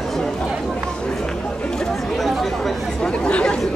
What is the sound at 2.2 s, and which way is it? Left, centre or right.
Chatter, centre.